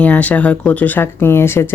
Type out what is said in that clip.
আসা হয়, কচু শাক নিয়ে এসেছে।